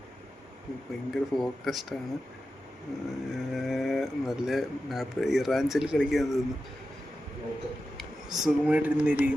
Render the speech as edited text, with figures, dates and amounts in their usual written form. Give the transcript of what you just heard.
ഭയങ്കര ഫോക്കസ്ഡാണ്. നല്ല മാപ്പ് ഇറാഞ്ചൽ കളിക്കാൻ തോന്നുന്നു. സുഖമായിട്ടിരുന്നിരിക്കും.